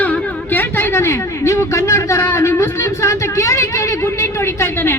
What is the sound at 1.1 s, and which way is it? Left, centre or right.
A man's voice, left.